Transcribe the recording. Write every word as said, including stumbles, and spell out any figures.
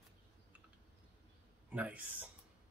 Nice.